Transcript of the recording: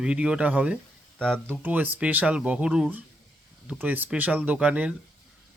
ভিডিওটা হবে। তা দুটো স্পেশাল বহড়ুর দুটো স্পেশাল দোকানের।